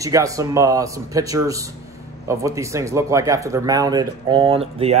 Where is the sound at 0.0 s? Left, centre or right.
Centre.